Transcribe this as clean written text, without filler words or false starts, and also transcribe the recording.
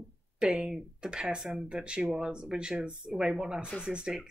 being the person that she was, which is way more narcissistic.